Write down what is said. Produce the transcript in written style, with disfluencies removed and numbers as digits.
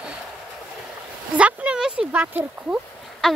Zapneme si baterku a